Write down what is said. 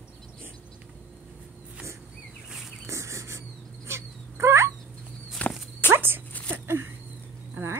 What? Am I?